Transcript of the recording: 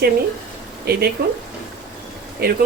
আমি। এই দেখুন, এরকম।